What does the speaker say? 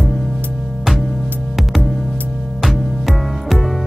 (no speech)